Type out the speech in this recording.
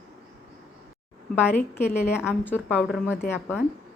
बारीक केलेल्या आमचूर पावडरमध्ये आपण.